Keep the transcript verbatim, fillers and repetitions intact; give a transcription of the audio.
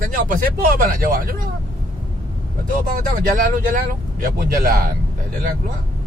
Tanya apa siapa abang nak jawab macam mana? Lepas tu abang kata jalan lu, jalan lu. Dia pun jalan. Dah jalan keluar.